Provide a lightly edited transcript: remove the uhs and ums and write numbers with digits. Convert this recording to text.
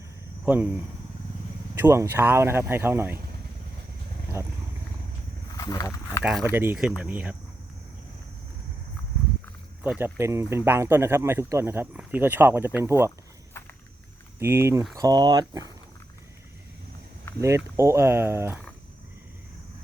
พ่น ช่วงเช้านะครับ ให้เขาหน่อย นะครับ นี่ครับ อาการก็จะดีขึ้นแบบนี้ครับ ก็จะเป็นบางต้นนะครับ ไม่ทุกต้นนะครับ ที่ก็ชอบก็จะเป็นพวก Green Cos Red โอ